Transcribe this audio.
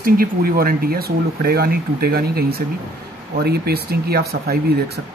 की पूरी वारंटी है, सोल उखड़ेगा नहीं, टूटेगा नहीं कहीं से भी। और ये पेस्टिंग की आप सफाई भी देख सकते